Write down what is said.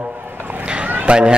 បញ្ហា។